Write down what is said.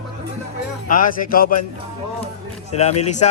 Ah, si Kauban. Sila Melissa.